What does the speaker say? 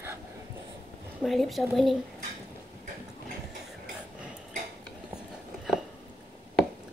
My lips are burning.